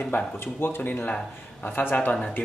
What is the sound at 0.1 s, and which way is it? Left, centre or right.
Speech, left.